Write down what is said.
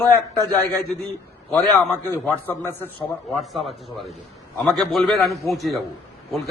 একটা জায়গায় যদি করে আমাকে হোয়াটসঅ্যাপ মেসেজ, সবার হোয়াটসঅ্যাপ আছে সবার, আমাকে বলবেন, আমি পৌঁছে যাব। কলকাতা।